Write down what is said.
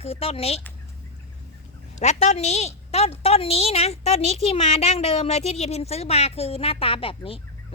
คือต้นนี้ และต้นนี้ต้นนี้นะต้นนี้ที่มาดั้งเดิมเลยที่ยายพินซื้อมาคือหน้าตาแบบนี้